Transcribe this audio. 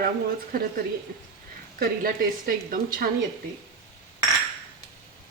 नारळामुळंच खरं तरी करीला टेस्ट एकदम छान येते.